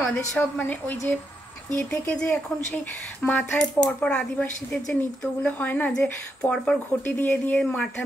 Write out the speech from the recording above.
আমাদের সব মানে ওই যে ইয়ে থেকে যে এখন সেই মাথায় পরপর আদিবাসীদের যে নৃত্যগুলো হয় না, যে পরপর ঘটি দিয়ে দিয়ে মাথা।